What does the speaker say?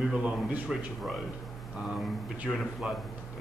Move along this reach of road, but during a flood,